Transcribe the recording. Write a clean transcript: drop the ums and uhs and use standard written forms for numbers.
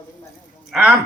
อ้าม